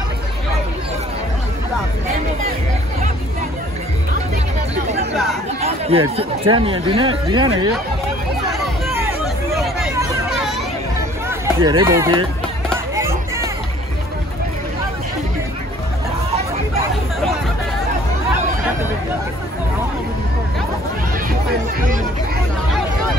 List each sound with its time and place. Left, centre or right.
5.1 s chatter: centre
5.6 s speech: centre
8.8 s hubbub: centre
11.2 s run: centre
12.6 s music: centre